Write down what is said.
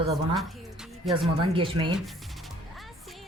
Da bana yazmadan geçmeyin.